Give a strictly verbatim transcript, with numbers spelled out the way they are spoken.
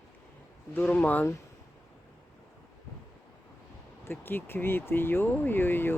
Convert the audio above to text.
Дурман. Такі квіти, йой-йой-йой.